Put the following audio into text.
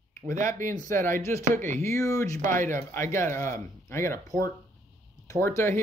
With that being said, I just took a huge bite of, I got a pork torta here.